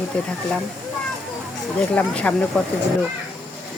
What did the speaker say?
হতে থাকলাম। দেখলাম সামনে কতগুলো।